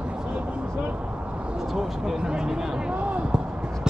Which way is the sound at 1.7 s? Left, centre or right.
Centre.